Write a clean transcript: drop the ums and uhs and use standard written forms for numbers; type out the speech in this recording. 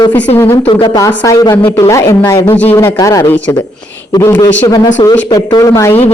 ഓഫീസിൽ നിന്നും തുക പാസ്സായി വന്നിട്ടില്ല എന്നായിരുന്നു ജീവനക്കാർ അറിയിച്ചത്. ഇതിൽ ദേഷ്യം വന്ന സുരേഷ് പെട്രോളുമായി